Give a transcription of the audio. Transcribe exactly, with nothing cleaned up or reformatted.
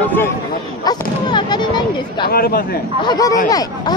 あそこは上がれないんですか？上がれません。上がれない。